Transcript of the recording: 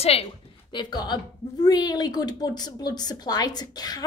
Two, they've got a really good blood supply to carry.